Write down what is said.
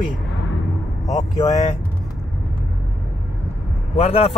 Occhio, eh. Guarda la.